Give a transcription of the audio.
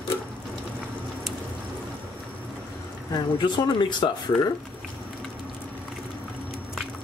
And we just want to mix that through.